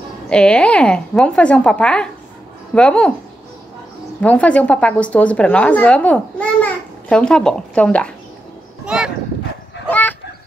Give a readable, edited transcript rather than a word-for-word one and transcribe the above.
É? Vamos fazer um papá? Vamos? Vamos fazer um papá gostoso pra nós? Vamos? Mamãe. Então tá bom, então dá.